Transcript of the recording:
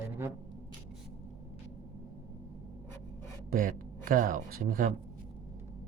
นะครับ89ใช่ไหมครับ